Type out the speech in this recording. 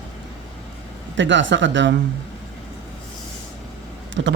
Taga-asa ka dam.